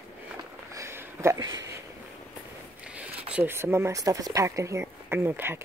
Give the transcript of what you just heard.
Okay. So some of my stuff is packed in here. I'm gonna pack